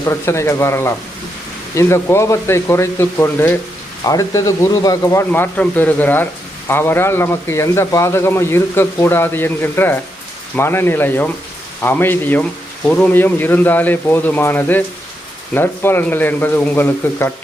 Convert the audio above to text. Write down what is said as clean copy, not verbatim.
பிரச்சனைகள் வரலாம். இந்த கோபத்தை குறைத்து கொண்டு அடுத்தது குரு பகவான் மாற்றம் பெறுகிறார். அவரால் நமக்கு எந்த பாதகமும் இருக்கக்கூடாது என்கின்ற மனநிலையும் அமைதியும் பொறுமையும் இருந்தாலே போதுமானது. நற்பலன்கள் என்பது உங்களுக்கு.